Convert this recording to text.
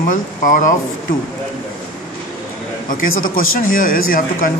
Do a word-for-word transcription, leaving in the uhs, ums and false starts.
Power of two. Okay, so the question here is you have to convert.